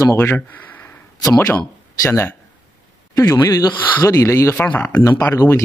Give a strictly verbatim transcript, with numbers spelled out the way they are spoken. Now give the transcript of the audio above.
怎么回事？怎么整？现在就有没有一个合理的一个方法，能把这个问题？